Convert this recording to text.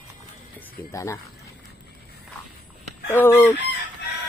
Si Quintana. Oh.